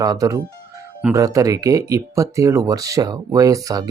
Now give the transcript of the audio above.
ಮೃತರಿಗೆ 27 ವರ್ಷ ವಯಸ್ಸಾಗಿತ್ತು.